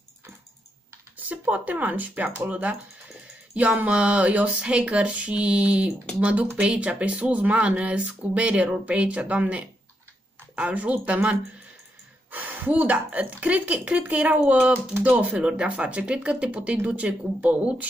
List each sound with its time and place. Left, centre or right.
1.1 s speech: right